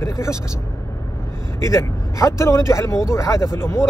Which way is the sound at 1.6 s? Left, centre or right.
Left.